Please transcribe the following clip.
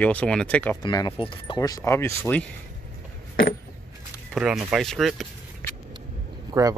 You also want to take off the manifold, of course, obviously. Put it on the vice grip. Grab